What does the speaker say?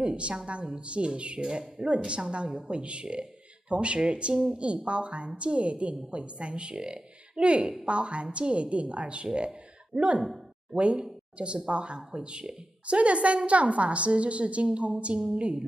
律相当于戒学，论相当于慧学。同时，经义包含戒定慧三学，律包含戒定二学，论为就是包含慧学。所谓的三藏法师，就是精通经律。